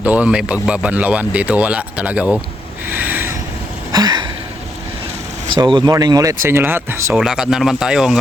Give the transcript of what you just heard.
Doon may pagbabanlawan, dito wala talaga oh. So good morning ulit sa inyo lahat. So lakad na naman tayo.